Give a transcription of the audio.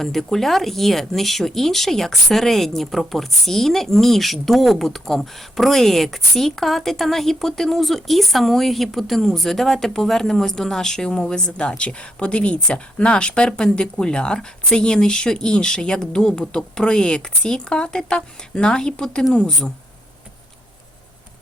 Перпендикуляр є не що інше, як середнє пропорційне між добутком проекції катета на гіпотенузу і самою гіпотенузою. Давайте повернемось до нашої умови задачі. Подивіться, наш перпендикуляр – це є не що інше, як добуток проекції катета на гіпотенузу.